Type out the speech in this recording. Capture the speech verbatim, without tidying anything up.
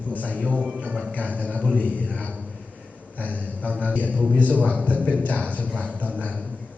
ไซโยกจังหวัดกาญจนบุรีนะครับ แต่ตอนนั้นเกียรติภูมิสวัสดิ์ท่านเป็นจ่าจังหวัดตอนนั้น